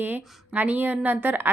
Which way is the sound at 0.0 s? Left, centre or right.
Right.